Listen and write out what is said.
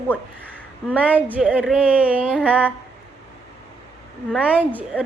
Majreha.